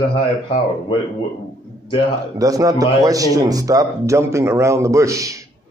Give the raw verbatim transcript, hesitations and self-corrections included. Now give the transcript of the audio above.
A higher power? What, what there, That's not the question. Opinion, Stop jumping around the bush.